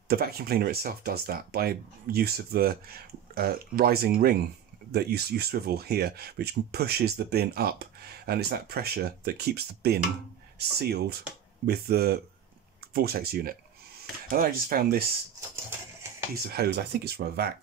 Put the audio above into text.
The vacuum cleaner itself does that by use of the rising ring that you swivel here, which pushes the bin up, and it's that pressure that keeps the bin sealed with the vortex unit. And then I just found this piece of hose. I think it's from a vac.